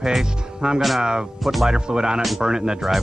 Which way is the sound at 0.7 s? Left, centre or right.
Centre.